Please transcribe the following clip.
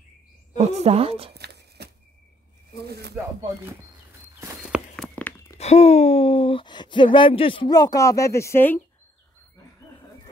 What's that? Is that a body? Oh, it's the roundest rock I've ever seen.